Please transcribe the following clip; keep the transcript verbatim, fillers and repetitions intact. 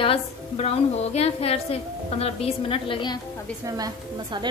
प्याज ब्राउन हो गया खैर से, पंद्रह बीस मिनट लगे हैं। अब इसमें मैं मसाले।